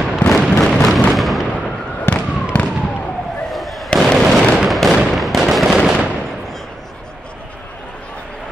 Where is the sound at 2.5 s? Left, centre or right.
Left.